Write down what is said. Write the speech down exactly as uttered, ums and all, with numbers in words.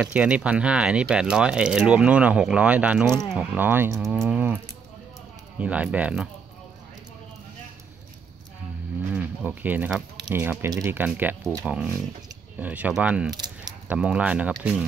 กระเจียวนี่พันห้าอันนี้แปดร้อยไอ้รวมนู้นนะหกร้อยด้านนู้นหกร้อยอ๋อ มีหลายแบบเนาะ อืมโอเคนะครับนี่ครับเป็นวิธีการแกะปูของ ชาวบ้าน ตำมงไร่นะครับซึ่ง